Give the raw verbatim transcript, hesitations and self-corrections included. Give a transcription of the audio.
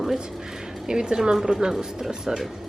Umyć. I widzę, że mam brudne lustro, sorry.